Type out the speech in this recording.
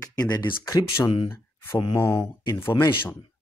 In the description for more information.